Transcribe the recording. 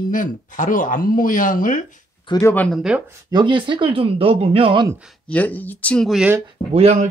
있는 바로 앞 모양을 그려봤는데요. 여기에 색을 좀 넣어보면 이 친구의 모양을